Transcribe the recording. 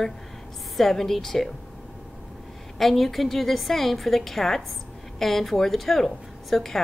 72. And you can do the same for the cats and for the total. So